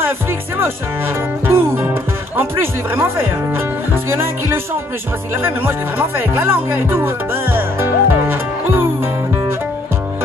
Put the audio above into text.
Un flic, c'est moche. Ouh. En plus, je l'ai vraiment fait. Hein. Parce qu'il y en a un qui le chante, mais je sais pas s'il l'a fait, mais moi je l'ai vraiment fait avec la langue, hein, et tout. Bah. Ouh.